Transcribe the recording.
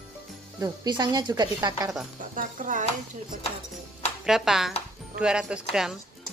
Duh, pisangnya juga ditakar toh? Tak takar aja daripada aku. Berapa? 200 gram.